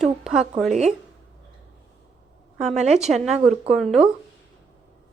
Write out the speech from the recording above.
ಉಪ್ಪು ಹಾಕ್ಕೊಳ್ಳಿ. ಆಮೇಲೆ ಚೆನ್ನಾಗಿ ಹುರ್ಕೊಂಡು.